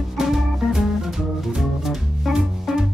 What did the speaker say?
(no speech)